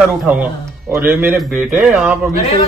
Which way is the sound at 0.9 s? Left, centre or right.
Centre.